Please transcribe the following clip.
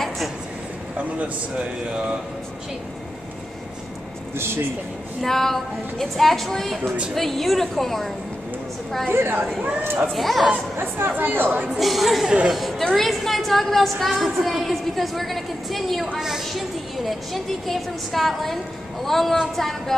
I'm gonna say Sheep. The sheep. No, it's actually the unicorn. Surprisingly. Get out of here. That's Yeah. That's not real. The reason I talk about Scotland today is because we're going to continue on our Shinty unit. Shinty came from Scotland a long, long time ago.